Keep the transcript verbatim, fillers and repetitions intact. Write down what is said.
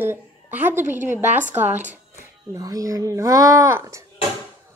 I have the P T V mascot. No, you're not.